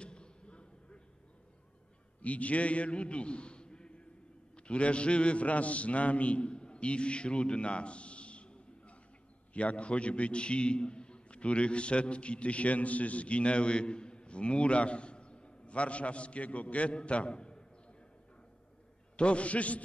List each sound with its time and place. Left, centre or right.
0.0 s arrow: left
2.2 s a man's voice: left
19.1 s a man's voice: left